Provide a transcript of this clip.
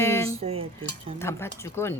있어야 되잖아. 단팥죽은.